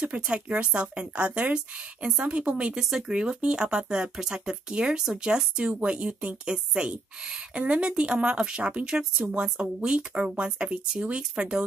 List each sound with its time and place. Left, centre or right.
0.0 s speech: right
2.7 s speech: centre
3.1 s speech: centre